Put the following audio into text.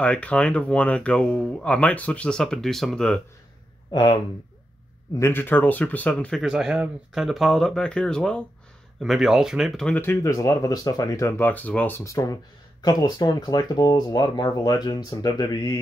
I kind of want to go... I might switch this up and do some of the Ninja Turtle Super7 figures I have kind of piled up back here as well. And maybe alternate between the two. There's a lot of other stuff I need to unbox as well. Some Storm, a couple of Storm collectibles, a lot of Marvel Legends, some WWE.